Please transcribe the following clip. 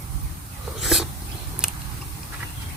(no speech)